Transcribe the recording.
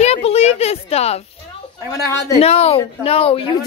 Can't believe this stuff. I wonder how they No, no, you.